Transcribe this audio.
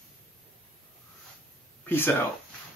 Peace out.